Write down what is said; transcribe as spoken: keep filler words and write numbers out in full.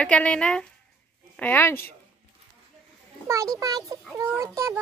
क्या लेना है अयांश? Body parts, fruit.